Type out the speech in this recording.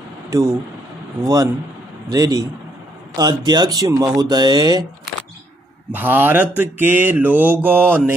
2, 1, ready. अध्यक्ष महोदय, भारत के लोगों ने।